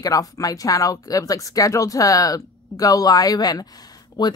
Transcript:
It off my channel. It was like scheduled to go live, and with